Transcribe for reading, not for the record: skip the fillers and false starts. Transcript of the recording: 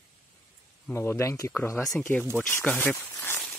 Молоденький, круглесенький, як бочечка гриб.